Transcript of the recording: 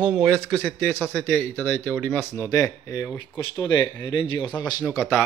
方もお安く設定させていただいておりますので、お引越し等でレンジお探しの方、